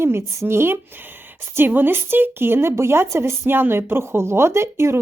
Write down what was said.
міцні, вони стійкі, не бояться весняної прохолоди і